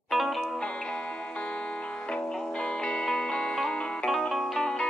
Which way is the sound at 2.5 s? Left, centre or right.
Left.